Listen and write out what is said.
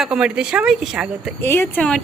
কমেডিতে সবাইকে স্বাগত। এই হচ্ছে আমার।